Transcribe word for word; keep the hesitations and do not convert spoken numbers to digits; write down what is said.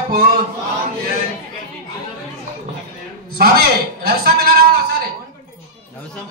స్వామి రవిస్వామి ఇలా రావాలి ఒకసారి.